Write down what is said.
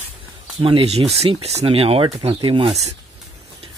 Um manejinho simples na minha horta, plantei umas